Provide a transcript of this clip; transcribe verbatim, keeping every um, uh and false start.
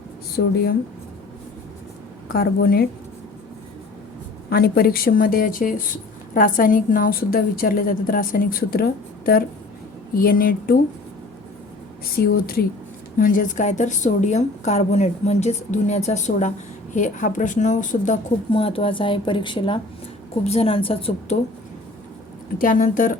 Sodium carbonate. आणि परीक्षेमध्ये याचे रासायनिक नावसुद्धा विचारले जातात, रासायनिक सूत्र, तर N A two C O three म्हणजेच काय तर सोडियम कार्बोनेट म्हणजेच धुण्याचा सोडा. हे हा प्रश्नसुद्धा खूप महत्त्वाचा आहे, परीक्षेला खूप जणांचा चुकतो. त्यानंतर.